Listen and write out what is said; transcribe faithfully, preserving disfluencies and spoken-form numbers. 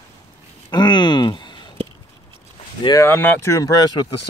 Yeah, I'm not too impressed with the